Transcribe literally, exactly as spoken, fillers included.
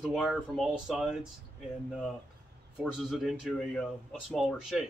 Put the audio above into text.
The wire from all sides and uh, forces it into a, uh, a smaller shape.